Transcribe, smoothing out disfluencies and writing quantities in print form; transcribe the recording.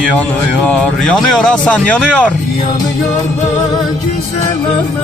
Yanıyor, yanıyor Hasan, yanıyor. Yanıyor da güzel.